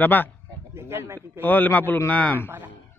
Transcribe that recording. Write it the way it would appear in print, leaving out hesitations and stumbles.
Berapa? Oh, 56.